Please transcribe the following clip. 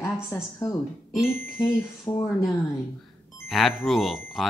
Access code 8K49. Add rule.